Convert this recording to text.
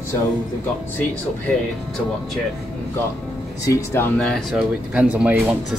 So they've got seats up here to watch it, and they've got seats down there, so it depends on where you want to